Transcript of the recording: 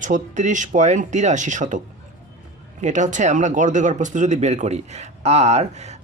36.83 শতক। এটা হচ্ছে আমরা গড় দৈর্ঘ্য প্রস্থ যদি বের করি। আর